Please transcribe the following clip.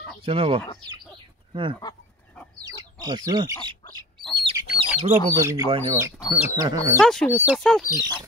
Şuna bak. Heh. Bak şuna. Bu da bıldırcın gibi aynı bak. Sal şunu, sal.